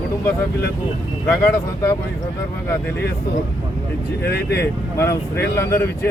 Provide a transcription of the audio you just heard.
కుటుంబ సభ్యులకు ప్రగాఢ సంతాపం ఈ సందర్భంగా తెలియజేస్తూ, ఏదైతే మనం శ్రేణులందరూ.